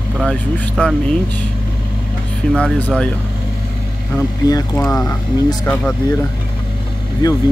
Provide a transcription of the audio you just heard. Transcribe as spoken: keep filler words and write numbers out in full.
Pra justamente finalizar aí, ó. Rampinha com a mini escavadeira, viu?